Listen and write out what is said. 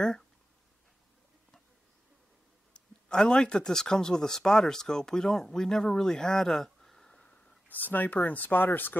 I like that this comes with a spotter scope. We never really had a sniper and spotter scope.